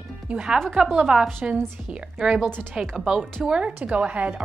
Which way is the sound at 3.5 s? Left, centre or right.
Right.